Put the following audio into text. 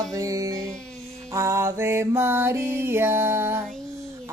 Ave, Ave María.